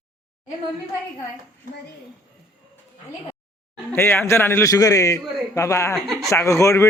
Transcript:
हे मम्मी बरी काय? हे आमच्या नानीला शुगर आहे बाबा, साग गोड.